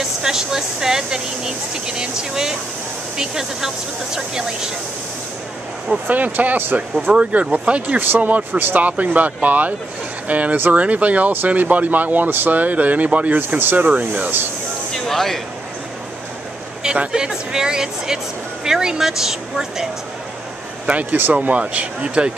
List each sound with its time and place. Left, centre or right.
0.0 s speech: centre
6.0 s speech: right
7.1 s speech: right
8.0 s speech: right
15.0 s speech: centre
16.8 s speech: centre
20.8 s speech: right